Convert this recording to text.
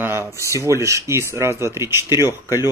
Всего лишь из раз, два, три, четырех колес.